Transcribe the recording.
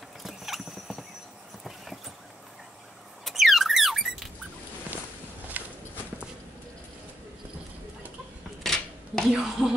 Jo.